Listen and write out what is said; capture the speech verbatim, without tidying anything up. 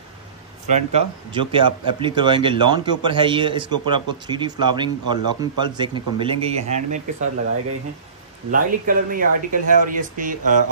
Front का, जो कि आप अप्लाई करवाएंगे लॉन के ऊपर है ये। इसके ऊपर आपको three D flowering और लॉकिंग पर्ल्स देखने को मिलेंगे। ये हैंडमेड के साथ लगाए गए हैं। लाइलिक कलर में ये आर्टिकल है और ये इसकी।